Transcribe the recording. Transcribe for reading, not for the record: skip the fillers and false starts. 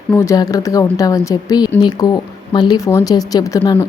నువ్వు జాగ్రత్తగా ఉంటావని చెప్పి నీకు మళ్ళీ ఫోన్ చేసి చెబుతున్నాను.